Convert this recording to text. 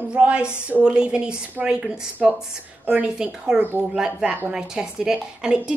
Rice or leave any fragrant spots or anything horrible like that when I tested it, and it did.